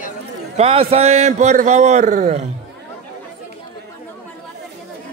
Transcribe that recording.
Pasen, por favor.